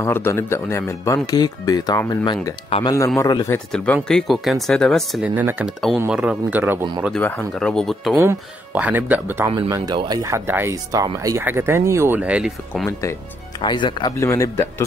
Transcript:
النهارده نبدأ ونعمل بانكيك بطعم المانجا. عملنا المرة اللي فاتت البانكيك وكان سادة بس لأننا كانت أول مرة بنجربه. المرة دي بقى هنجربه بالطعوم وهنبدأ بطعم المانجا، وأي حد عايز طعم أي حاجة تاني يقولها لي في الكومنتات. عايزك قبل ما نبدأ.